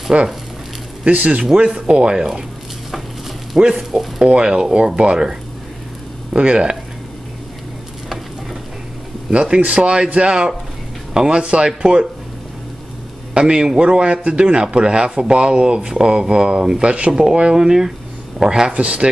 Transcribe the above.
Look, this is with oil. With oil or butter. Look at that. Nothing slides out unless I put, I mean, what do I have to do now? Put a half a bottle of vegetable oil in here? Or half a stick?